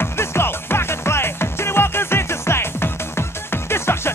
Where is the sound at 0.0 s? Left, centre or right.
Left.